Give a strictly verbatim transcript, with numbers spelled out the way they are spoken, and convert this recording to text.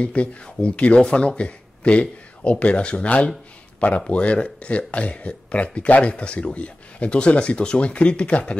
Un quirófano que esté operacional para poder eh, eh, practicar esta cirugía. Entonces la situación es crítica hasta que